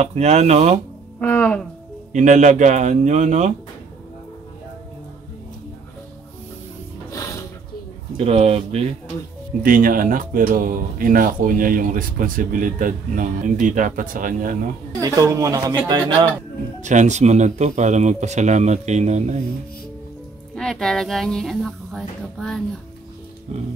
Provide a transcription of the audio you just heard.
Niya, no? Inalagaan niyo, no? Grabe. Hindi niya anak pero inako niya yung responsibilidad ng hindi dapat sa kanya, no? Dito muna kami tayo na. Chance mo na to para magpasalamat kay nanay. Oh. Ay, talaga niya yung anak ko kahit pa paano.